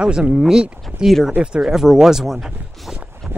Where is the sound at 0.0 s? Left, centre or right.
Centre.